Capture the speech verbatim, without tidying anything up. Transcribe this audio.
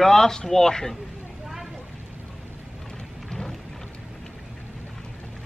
Just washing.